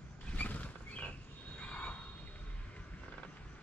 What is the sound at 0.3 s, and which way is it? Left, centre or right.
Wild animals, left.